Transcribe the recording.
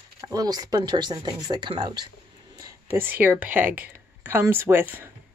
Little splinters and things that come out. This here peg comes with